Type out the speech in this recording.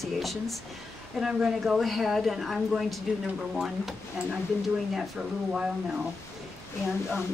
And I'm going to go ahead and I'm going to do number one, and I've been doing that for a little while now. And